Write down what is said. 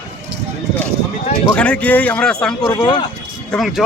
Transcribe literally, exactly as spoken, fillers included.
ওখানে গিয়েই আমরা স্নান করব এবং জল।